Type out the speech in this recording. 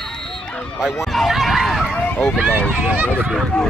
Like one overload. Yeah, another big kill.